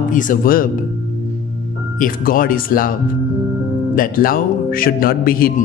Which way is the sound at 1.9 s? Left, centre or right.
Left.